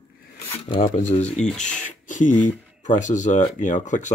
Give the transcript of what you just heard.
What happens is each key presses, clicks